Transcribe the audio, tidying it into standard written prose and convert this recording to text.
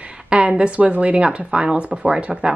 And this was leading up to finals before I took that